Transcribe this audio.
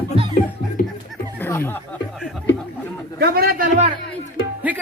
गबरे तलवार.